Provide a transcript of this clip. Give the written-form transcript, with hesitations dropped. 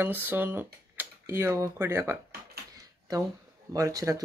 No sono e eu acordei agora. Então, bora tirar tudo.